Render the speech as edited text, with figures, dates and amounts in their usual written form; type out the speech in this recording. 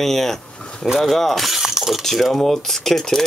円だが、こちらもつけて。